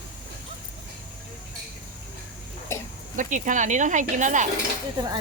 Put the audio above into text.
สะกิดขนาดนี้ต้องให้กินแล้วแหละ